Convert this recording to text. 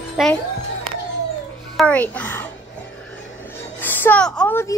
All right. So all of you.